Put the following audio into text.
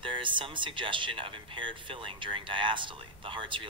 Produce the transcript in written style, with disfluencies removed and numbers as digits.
There is some suggestion of impaired filling during diastole, the heart's